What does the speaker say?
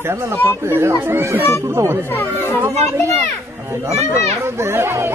கேரளால பார்த்து நடந்து வர்றது.